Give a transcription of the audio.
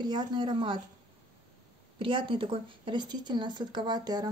Приятный аромат. Приятный такой растительно-сладковатый аромат.